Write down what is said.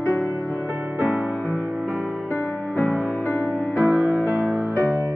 (no speech)